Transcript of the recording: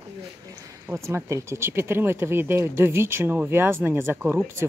Вот смотрите, чи підтримуєте ви ідею довічного ув'язнення за корупцію?